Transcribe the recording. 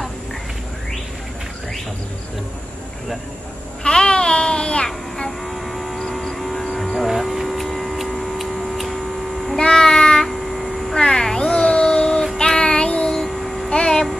Kita sambungkeun heula. Hei. Nyala. Da. Mai kai.